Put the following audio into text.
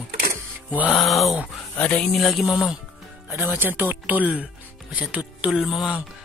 Wow, ada ini lagi mamang. Ada macam totol. Macam tutul mamang.